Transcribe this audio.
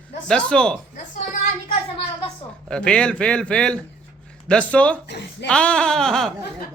દસો. 200 નો આ નીકળશે મારો 200. Fail, fail, fail. 200. આ.